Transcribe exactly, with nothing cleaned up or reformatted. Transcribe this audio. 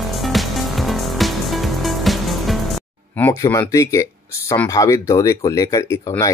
मुख्यमंत्री के संभावित दौरे को लेकर इकौना।